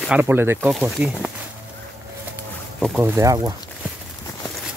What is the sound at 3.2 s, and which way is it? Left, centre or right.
Speech, right.